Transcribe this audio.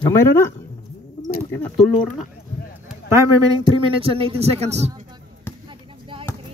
Gamay ra na. Gamay ra na. Tulor na. Time remaining 3 minutes and 18 seconds.